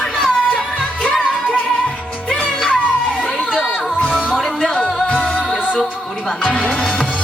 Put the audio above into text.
내일도 모레도 계속 우리 만나요.